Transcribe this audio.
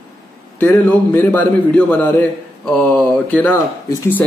तेरे लोग मेरे बारे में वीडियो बना रहे कि ना इसकी।